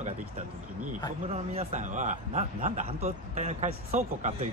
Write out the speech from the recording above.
ができた時に、小室の皆さんはなんだ半導体の会社倉庫かという。